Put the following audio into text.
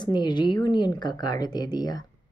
ने रियूनियन का कार्ड दे दिया।